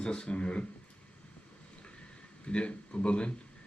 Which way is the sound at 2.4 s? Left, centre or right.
Left.